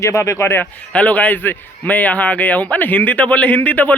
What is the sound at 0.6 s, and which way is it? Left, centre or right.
A man's voice, left.